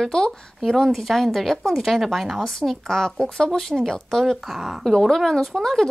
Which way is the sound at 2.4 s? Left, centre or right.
Centre.